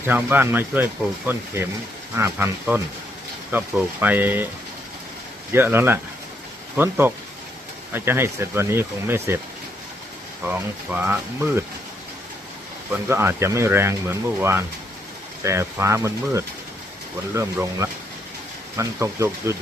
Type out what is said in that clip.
ชาวบ้านมาช่วยปลูกต้นเข็ม 5,000 ต้น ก็ปลูกไปเยอะแล้วแหละ ฝนตก ถ้าจะให้เสร็จวันนี้คงไม่เสร็จ ท้องฟ้ามืด ฝนก็อาจจะไม่แรงเหมือนเมื่อวาน แต่ฟ้ามันมืด ฝนเริ่มลงละ มันตกหยุด